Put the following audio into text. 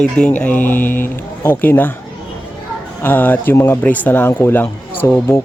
Siding ay okay na. At yung mga brace na lang ang kulang. So